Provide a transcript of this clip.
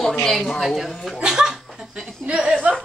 Nengok kata. Dia.